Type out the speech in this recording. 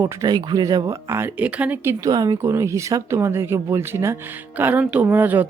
গোটাটাই ঘুরে যাব। আর এখানে কিন্তু আমি কোনো হিসাব তোমাদেরকে বলছি না, কারণ তোমরা যত